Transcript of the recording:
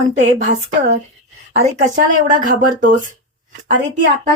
म्हणते, भास्कर, अरे कशाला एवढा घाबरतोस? अरे ती आता.